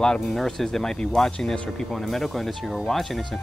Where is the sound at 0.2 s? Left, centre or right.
Centre.